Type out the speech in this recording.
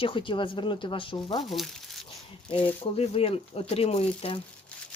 Ще хотіла звернути вашу увагу, коли ви отримуєте.